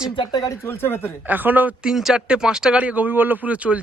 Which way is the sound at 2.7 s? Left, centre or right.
Right.